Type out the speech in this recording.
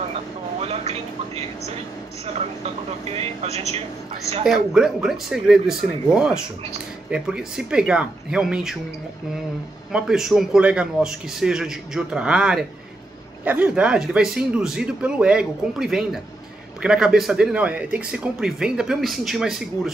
No olhar clínico dele. Se ele disser para mim que está tudo ok, a gente acerta. O grande segredo desse negócio é porque se pegar realmente uma pessoa, um colega nosso que seja de outra área, é verdade, ele vai ser induzido pelo ego, compra e venda. Porque na cabeça dele, não, tem que ser compra e venda para eu me sentir mais seguro.